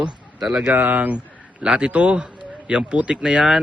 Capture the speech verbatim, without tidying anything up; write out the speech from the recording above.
Talagang lahat ito, yung putik na yan.